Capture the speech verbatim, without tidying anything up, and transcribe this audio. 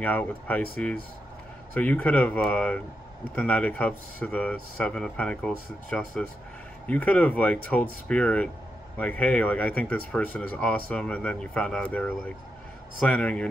Out with Pisces. So you could have, uh, the Knight of Cups to the Seven of Pentacles to Justice. You could have like told Spirit, like, hey, like I think this person is awesome, and then you found out they were like slandering your